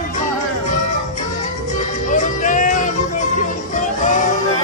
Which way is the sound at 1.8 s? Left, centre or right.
Left.